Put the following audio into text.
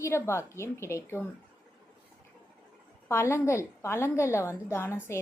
பாக்கியம் கிடைக்கும். பழங்களை வந்து தானம் செய்ய.